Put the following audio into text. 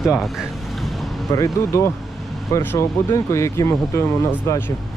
Так, перейду до першого будинку, який ми готуємо на здачу.